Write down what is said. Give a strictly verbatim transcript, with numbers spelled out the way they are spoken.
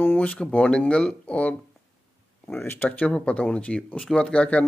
लोगों को इसका बॉन्ड एंगल और स्ट्रक्चर पर पता होना चाहिए। उसके बाद क्या करना।